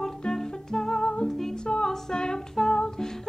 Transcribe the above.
Wordt er verteld, eens was zij op het veld.